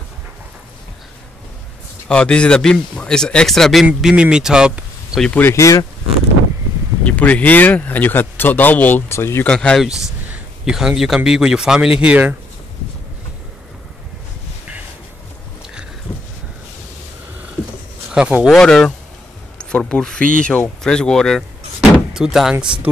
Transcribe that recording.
Oh, this is the beam. It's extra bimini top. So you put it here, you put it here, and you have double. So you can have, you can be with your family here. Have a water for put fish or fresh water. Two tanks, two.